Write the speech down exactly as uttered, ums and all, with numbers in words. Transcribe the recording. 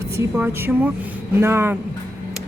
Ці бачимо на.